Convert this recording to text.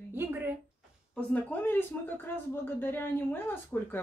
игры. Познакомились мы как раз благодаря аниме, насколько я